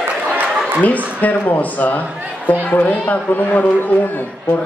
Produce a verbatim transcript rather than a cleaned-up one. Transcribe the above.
Miss Hermosa, concurenta cu numărul unu.